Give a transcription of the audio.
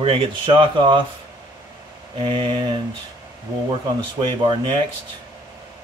We're going to get the shock off and we'll work on the sway bar next.